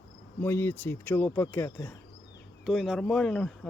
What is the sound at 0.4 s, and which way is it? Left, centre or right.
Speech, centre.